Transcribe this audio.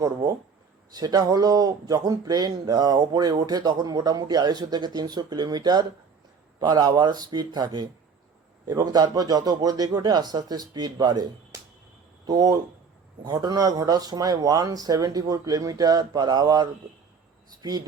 করব। সেটা হলো, যখন প্লেন ওপরে ওঠে তখন মোটামুটি 250 থেকে 300 kilometre per hour speed থাকে এবং তারপর যত উপরের দিকে ওঠে আস্তে আস্তে স্পিড বাড়ে। তো ঘটনা ঘটার সময় 174 kilometre per hour speed.